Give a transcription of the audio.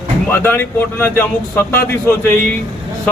અદાણી પોર્ટના જે અમુક સત્તાધીશો છે એ.